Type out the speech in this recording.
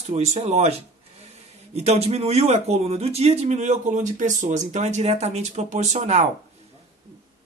Isso é lógico. Então, diminuiu a coluna do dia, diminuiu a coluna de pessoas. Então, é diretamente proporcional.